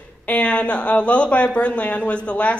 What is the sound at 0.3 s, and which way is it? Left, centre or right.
Speech, left.